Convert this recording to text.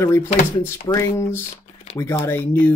The replacement springs. We got a new